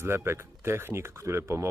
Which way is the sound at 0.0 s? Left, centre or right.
Right.